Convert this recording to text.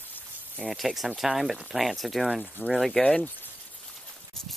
It's going to take some time, but the plants are doing really good.